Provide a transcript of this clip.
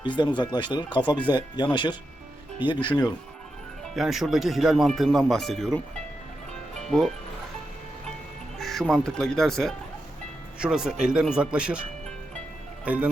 Bizden uzaklaştırır. Kafa bize yanaşır diye düşünüyorum. Yani şuradaki hilal mantığından bahsediyorum. Bu şu mantıkla giderse şurası elden uzaklaşır. Elden.